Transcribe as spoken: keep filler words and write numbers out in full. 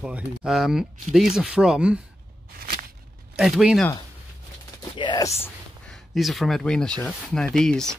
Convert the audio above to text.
Um, these are from Edwina. Yes, these are from Edwina Shep. Now these.